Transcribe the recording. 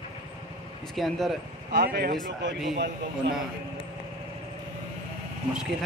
इसके अंदर प्रवेश अभी होना मुश्किल है।